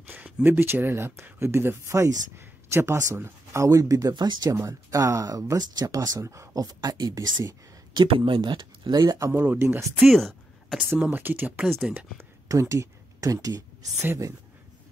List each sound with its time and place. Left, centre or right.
0.0 s speech: right
3.2 s speech: right
3.6 s speech: right
4.6 s speech: right
6.5 s speech: right
7.9 s speech: right
9.4 s speech: right
9.9 s a sound: centre
11.0 s speech: right
12.4 s speech: right